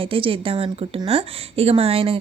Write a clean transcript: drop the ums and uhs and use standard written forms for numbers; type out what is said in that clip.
అయితే చేద్దాం అనుకుంటున్నా. ఇక మా ఆయన.